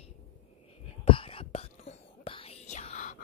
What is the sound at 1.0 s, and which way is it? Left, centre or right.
Whispering, left.